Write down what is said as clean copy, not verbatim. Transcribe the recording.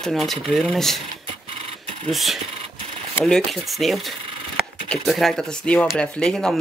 Wat er nu aan het gebeuren is. Dus leuk, het sneeuwt. Ik heb toch graag dat de sneeuw al blijft liggen. Dan.